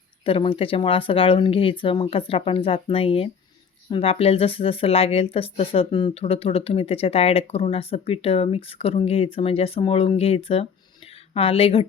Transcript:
तर मग त्याच्यामुळं असं गाळून घ्यायचं, मग कचरा पण जात नाही आहे. मग आपल्याला जसं जसं लागेल तसं तसं थोडं थोडं तुम्ही त्याच्यात ॲड करून असं पीठ मिक्स करून घ्यायचं, म्हणजे असं मळून घ्यायचं. लई घट्ट.